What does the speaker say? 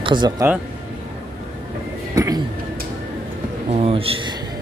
Qiziq, a? Xo'sh.